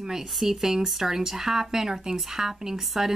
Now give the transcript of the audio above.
You might see things starting to happen or things happening suddenly.